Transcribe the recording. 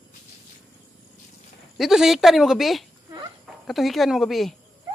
Dito sa hikta nimo gabi. Ha? Katong hikta nimo gabi.